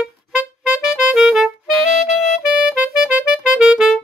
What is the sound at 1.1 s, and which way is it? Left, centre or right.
Music, centre.